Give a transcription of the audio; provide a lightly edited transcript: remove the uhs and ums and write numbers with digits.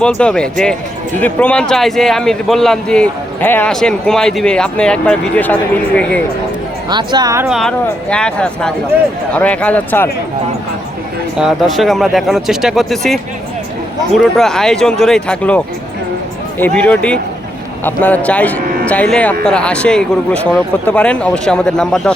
বলতে হবে যে যদি প্রমাণ চাই যে আমি বললাম যে হ্যাঁ আসেন কমাই দিবে, আপনি একবার ভিডিওর সাথে মিল রেখে। আচ্ছা, আরো 1000 ছাড় দিলাম। আরও 1000 ছাড়। দর্শক, আমরা দেখানোর চেষ্টা করতেছি, পুরোটা আয়োজন জুড়েই থাকলো এই ভিডিওটি। আপনারা চাইলে আপনারা আসে এই গরুগুলো সংগ্রহ করতে পারেন। অবশ্যই আমাদের নাম্বার দেওয়া।